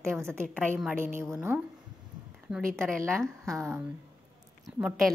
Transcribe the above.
ಒಂದು ಸತಿ ಟ್ರೈ ಮಾಡಿ ನೀವು. ನೋಡಿ, ಈ ಥರ ಎಲ್ಲ ಮೊಟ್ಟೆ.